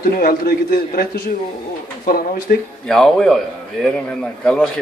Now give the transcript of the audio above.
Heldurðu þið getið breytt þessu og farið að ná í stig? Já, við erum hérna galvaskir.